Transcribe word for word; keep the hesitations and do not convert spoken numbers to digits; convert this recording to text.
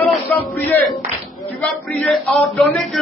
Allons ensemble prier. Tu vas prier, ordonner que